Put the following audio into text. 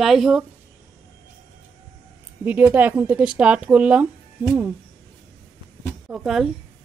যাই হোক, ভিডিওটা এখন থেকে স্টার্ট করলাম। সকাল।